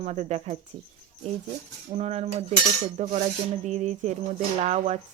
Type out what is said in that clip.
তোমাদের দেখাচ্ছি। এই যে উনুনের মধ্যে এটা সেদ্ধ করার জন্য দিয়ে দিয়েছি, এর মধ্যে লাউ আছে।